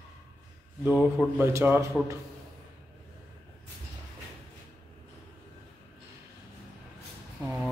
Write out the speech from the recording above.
2 foot by 4 foot.